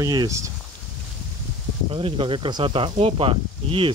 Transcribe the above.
Есть. Смотрите, какая красота. Опа, есть.